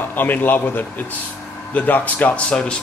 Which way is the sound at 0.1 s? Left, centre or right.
Left.